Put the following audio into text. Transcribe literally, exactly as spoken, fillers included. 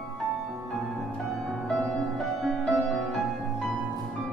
(no speech)